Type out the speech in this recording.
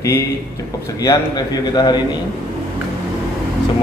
Jadi cukup sekian review kita hari ini.